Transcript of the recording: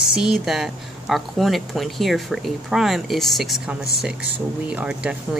See that our coordinate point here for A prime is 6, 6. So we are definitely